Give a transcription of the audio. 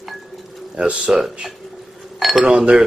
as such. Put on there.